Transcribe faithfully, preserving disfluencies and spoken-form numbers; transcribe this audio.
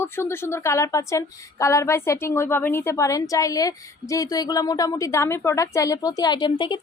খুব সুন্দর সুন্দর কালার পাচ্ছেন, colour by setting ওইভাবে নিতে পারেন চাইলে। যেহেতু এগুলো মোটামুটি দামি প্রোডাক্ট, চাইলে প্রতি আইটেম থেকে।